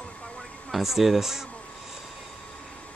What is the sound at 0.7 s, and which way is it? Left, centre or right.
Speech, centre.